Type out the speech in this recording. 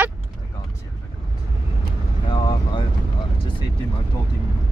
I got it, I got. Yeah, I just said to him, I told him.